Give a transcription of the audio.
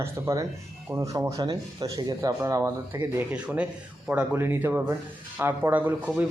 আসতে পারেন, কোনো সমস্যা নেই। তো সেক্ষেত্রে আপনারা আমাদের থেকে দেখে শুনে প্রোডাক্টগুলি নিতে পারবেন। আর প্রোডাক্টগুলি খুবই।